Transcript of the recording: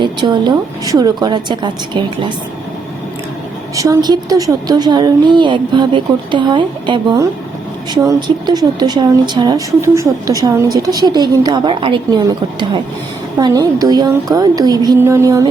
চলো শুরু করা যাক আজকের ক্লাস। সংক্ষিপ্ত সত্য সারণী একভাবে করতে হয় এবং সংক্ষিপ্ত সত্য সারণী ছাড়া শুধু সত্য সারণী যেটা সেটাই কিন্তু আবার আরেক নিয়মে করতে হয়। মানে দুই অঙ্ক দুই ভিন্ন নিয়মে।